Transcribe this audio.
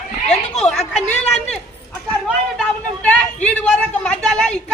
ఎందుకు అక్కడ నీళ్ళన్నీ అక్కడ రోడ్డు డౌన్ ఉంటే ఈడి వరకు మధ్యలో.